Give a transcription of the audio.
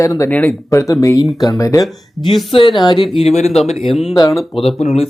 തന്നെയാണ് ഇപ്പോഴത്തെ main content. Gizele Aryan ഇരുവരും തമ്മിൽ എന്താണ് പുതപ്പിനുള്ളിൽ